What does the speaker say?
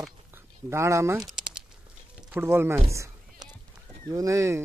डाँडामा football match. यो नै।